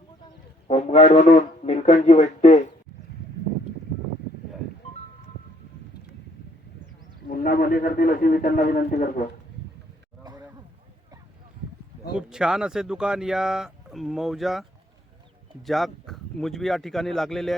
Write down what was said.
Home guard म्हणून नीलकंठजी वैद्य मुन्ना मने करतील अशी मी त्यांना विनंती करतो. खूप छान असे दुकान या मौजा जाक मुजबी या ठिकाणी लागलेले.